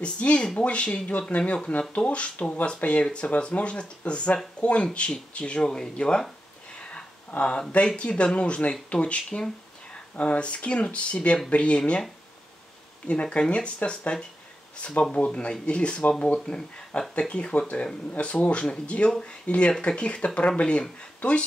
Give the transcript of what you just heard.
Здесь больше идет намек на то, что у вас появится возможность закончить тяжелые дела, дойти до нужной точки, скинуть с себя бремя и, наконец-то, стать свободной или свободным от таких вот сложных дел или от каких-то проблем. То есть